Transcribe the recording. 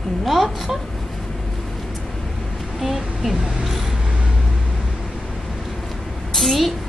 Une autre et une autre. Puis.